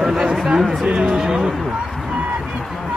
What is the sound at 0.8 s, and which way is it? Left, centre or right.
Speech, right.